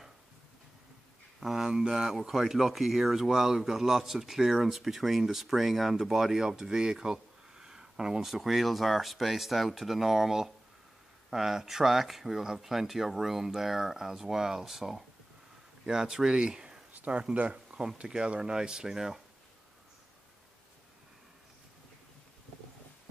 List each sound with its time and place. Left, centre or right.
1.4 s speech: centre
8.3 s speech: centre
16.9 s speech: right; by 19.2 s centre